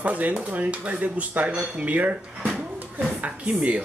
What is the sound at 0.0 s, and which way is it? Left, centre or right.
Speech, right.